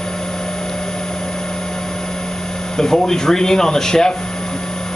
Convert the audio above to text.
The voltage reading on the shaft.